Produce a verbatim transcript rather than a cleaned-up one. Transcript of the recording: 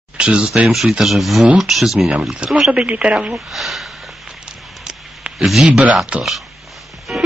Czy zostajemy przy literze W, czy zmieniamy literę? Może być litera W. Wibrator.